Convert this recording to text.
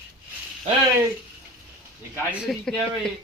এই গাড়িটা দিতে হবে।